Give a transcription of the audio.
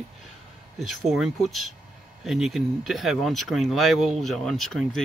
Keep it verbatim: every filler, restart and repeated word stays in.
There's four inputs, and you can have on-screen labels or on-screen